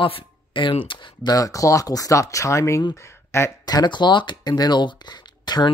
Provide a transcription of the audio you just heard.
And the clock will stop chiming at 10 o'clock, and then it'll turn.